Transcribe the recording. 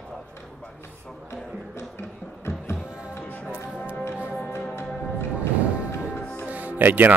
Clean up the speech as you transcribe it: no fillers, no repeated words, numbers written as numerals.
Again,